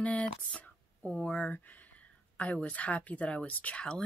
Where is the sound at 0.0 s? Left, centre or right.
Left.